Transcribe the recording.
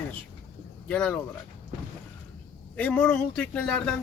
Genel olarak. Monohull teknelerden.